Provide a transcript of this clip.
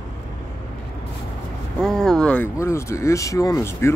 All right, what is the issue on this beautiful